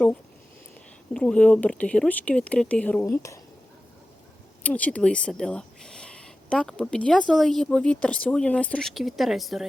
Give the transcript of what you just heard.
Другий оберт огірочки, відкритий ґрунт. Значить, висадила. Так, попідв'язувала їх, бо вітер. Сьогодні у нас трошки вітерець, до речі.